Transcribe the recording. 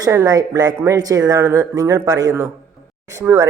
ഇമോഷണലായി blackmail ചെയ്തതാണെന്ന് നിങ്ങൾ പറയുന്നു. ലക്ഷ്മി.